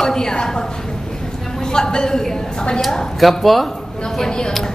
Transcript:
Dia. Hot balloon. Apa dia? Kappa? Dia.